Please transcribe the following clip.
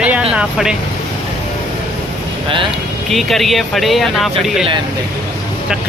या ना फड़े? हैं? की करिए, फड़े या ना फड़िए? चक।